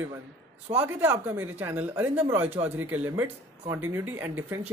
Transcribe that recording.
Everyone, स्वागत है आपका मेरे चैनल अरिंदम रॉय चौधरी के limits, continuity and differentiation.